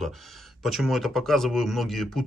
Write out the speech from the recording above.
Почему это показываю? Многие путают.